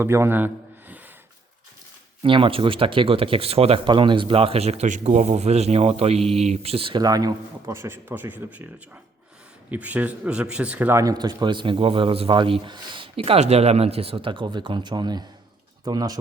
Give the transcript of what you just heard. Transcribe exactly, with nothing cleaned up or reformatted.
Zrobione. Nie ma czegoś takiego, tak jak w schodach palonych z blachy, że ktoś głową wyrżnie o to i przy schylaniu, o, proszę, proszę się tu przyjrzeć. I przy, że przy schylaniu ktoś, powiedzmy, głowę rozwali. I każdy element jest o tak o wykończony. Tą naszą